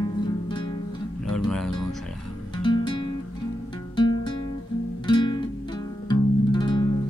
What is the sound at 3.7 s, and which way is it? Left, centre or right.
Music, centre.